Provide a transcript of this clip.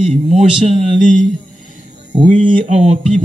Emotionally, we, our people.